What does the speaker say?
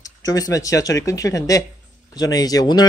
좀 있으면 지하철이 끊길 텐데 그 전에 이제 오늘.